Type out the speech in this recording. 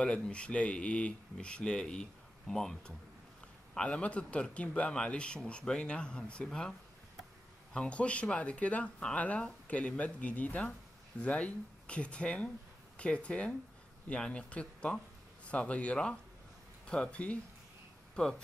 الولد مش لاقي إيه؟ مش لاقي مامته. علامات الترقيم بقى معلش مش باينة، هنسيبها. هنخش بعد كده على كلمات جديدة زي kitten. Kitten يعني قطة صغيرة. Puppy. Puppy.